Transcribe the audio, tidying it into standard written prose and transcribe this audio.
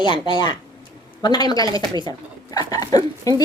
Ayan, kaya, wag na kayo maglalagay sa freezer. Hindi.